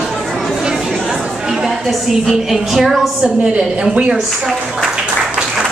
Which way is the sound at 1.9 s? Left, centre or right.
Centre.